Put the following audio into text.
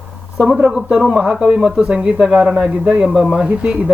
ಸಮುದ್ರಗುಪ್ತನು ಮಹಾಕವಿ ಮತ್ತು ಸಂಗೀತಗಾರನಾಗಿದ್ದ ಎಂಬ ಮಾಹಿತಿ.